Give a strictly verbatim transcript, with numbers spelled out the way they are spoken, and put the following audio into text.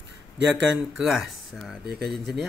Dia akan keras. Ha, dia akan macam ni.